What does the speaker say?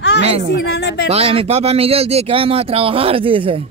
Ay, sí, no, no es verdad. Vaya, mi papá Miguel dice que vamos a trabajar, dice.